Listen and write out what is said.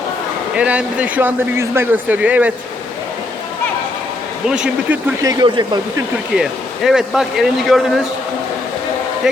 Eren bize şu anda bir yüzme gösteriyor. Evet. Bunu şimdi bütün Türkiye görecek bak. Bütün Türkiye. Evet bak, Eren'i gördünüz.